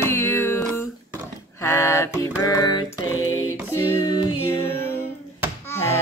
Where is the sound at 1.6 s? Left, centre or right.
Centre.